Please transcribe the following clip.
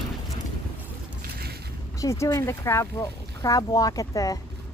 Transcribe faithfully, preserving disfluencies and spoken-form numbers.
She's doing the crab, crab walk at the